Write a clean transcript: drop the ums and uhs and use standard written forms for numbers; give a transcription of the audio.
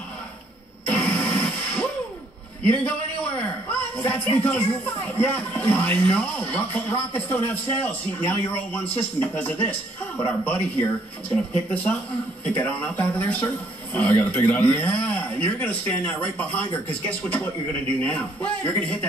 Woo! You didn't go anywhere. Well, that's because terrified. Yeah, I know. But rockets don't have sails. See, now you're all one system because of this. But our buddy here is going to pick this up, pick that on up out of there, sir. I got to pick it out of there? Yeah, and you're going to stand now right behind her, because guess what you're going to do now? What? You're going to hit that.